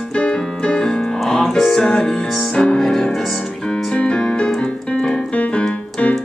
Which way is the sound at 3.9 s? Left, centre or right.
Centre.